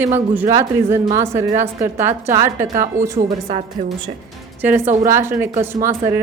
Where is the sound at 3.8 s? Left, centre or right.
Right.